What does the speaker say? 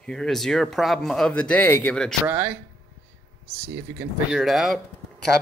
Here is your problem of the day. Give it a try. See if you can figure it out.